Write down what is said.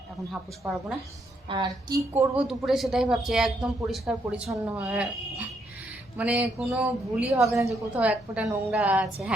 এখন হাপুস করাবো না। আর কি করব দুপুরে সেটাই ভাবছি। একদম পরিষ্কার পরিচ্ছন্ন হয়, মানে কোনো ভুলই হবে না যে কোথাও এক ফোঁটা নোংরা আছে। হ্যাঁ।